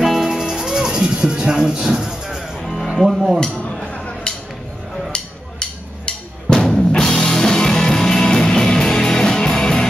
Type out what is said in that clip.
Heaps of talent. One more.